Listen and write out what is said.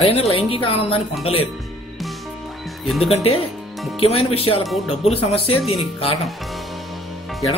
సరైన లైంగిక ఆనందాన్ని పొందలేరు. ఎందుకంటే ముఖ్యమైన విషయాలకు డబ్బుల సమస్యే దీనికి కారణం.